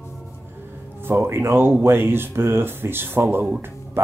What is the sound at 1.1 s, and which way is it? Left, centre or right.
Speech, right.